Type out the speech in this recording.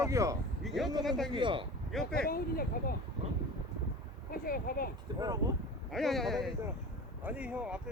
여기야. 이거 맞다, 형님. 옆에. 가방 어디냐, 가방? 어? 카시아 가방. 진짜 빼라고? 아니. 아니, 형 앞에.